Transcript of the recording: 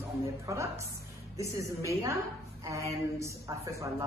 On their products. This is Mia, and I love.